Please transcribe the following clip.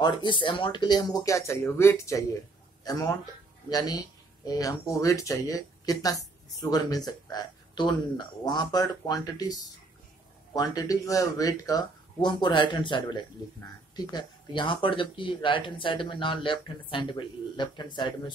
और इस अमाउंट के लिए हमको क्या चाहिए, वेट चाहिए। अमाउंट यानी हमको वेट चाहिए, कितना शुगर मिल सकता है। तो वहाँ पर क्वांटिटी जो है वेट का वो हमको right hand side में लिखना है, ठीक है। तो यहाँ पर जबकि right hand side में ना left hand side में।